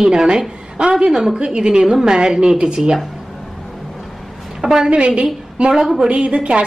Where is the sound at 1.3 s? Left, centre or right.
Right.